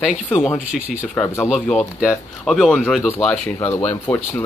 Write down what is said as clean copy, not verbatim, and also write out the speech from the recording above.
Thank you for the 160 subscribers. I love you all to death. I hope you all enjoyed those live streams, by the way. Unfortunately,